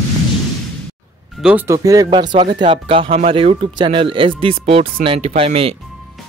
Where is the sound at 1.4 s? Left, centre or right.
Centre.